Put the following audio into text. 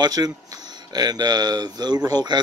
Watching, and the Uberhulk has